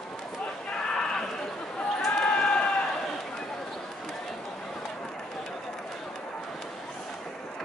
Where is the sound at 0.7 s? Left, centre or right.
Centre.